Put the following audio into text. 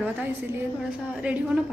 हुआ था, इसीलिए थोड़ा सा रेडी होना।